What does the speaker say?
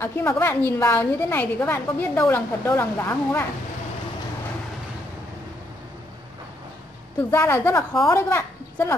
Khi mà các bạn nhìn vào như thế này thì các bạn có biết đâu là thật đâu là giả không các bạn? Thực ra là rất là khó đấy các bạn, rất là.